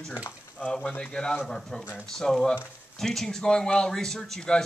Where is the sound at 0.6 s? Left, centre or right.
Left.